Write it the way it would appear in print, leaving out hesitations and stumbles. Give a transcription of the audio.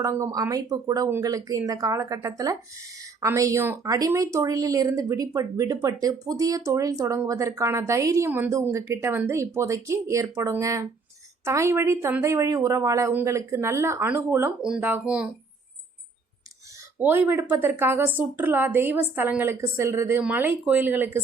தொடங்கும் அமைப்பு கூட உங்களுக்கு இந்த காலகட்டத்தில் அமையும். அடிமை தொழிலில் இருந்து விடுபட்டு புதிய தொழில் தொடங்குவதற்கான தைரியம் வந்து உங்ககிட்ட வந்து இப்போதைக்கு ஏற்படுங்க. தாய் வழி தந்தை வழி உறவால உங்களுக்கு நல்ல அனுகூலம் உண்டாகும். ஓய்வெடுப்பதற்காக சுற்றுலா, தெய்வ ஸ்தலங்களுக்கு செல்றது, மலை கோயில்களுக்கு.